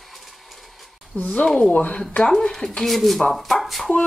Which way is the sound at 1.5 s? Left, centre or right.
Left.